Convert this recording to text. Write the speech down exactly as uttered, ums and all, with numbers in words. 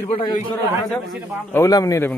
ওগুলো আমি নিয়ে নেবো।